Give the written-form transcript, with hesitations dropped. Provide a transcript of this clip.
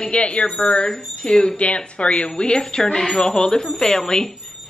Get your bird to dance for you. We have turned into a whole different family.